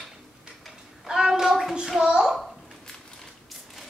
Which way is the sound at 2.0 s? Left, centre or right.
Centre.